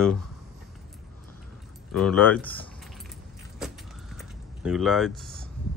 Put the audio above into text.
New lights. New lights.